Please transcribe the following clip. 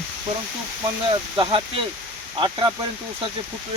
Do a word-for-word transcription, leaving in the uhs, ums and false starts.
परंतु पण दहा ते अठरापर्यंत ऊसाचे फुटवे.